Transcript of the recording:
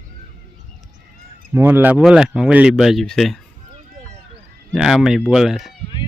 મોરલા બોલે પણ ઓલી બાજુ છે, આમાંય બોલે છે.